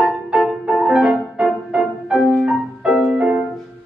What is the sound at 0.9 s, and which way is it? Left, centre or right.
Music, centre.